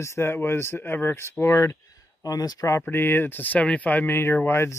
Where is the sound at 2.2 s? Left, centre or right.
Left.